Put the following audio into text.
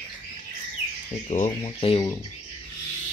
Cái cửa cũng mất tiêu luôn.